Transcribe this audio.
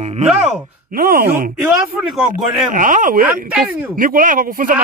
No. No. You afunika ugonemo. Ah, we. I'm telling you. Nikulakwa kufunsa.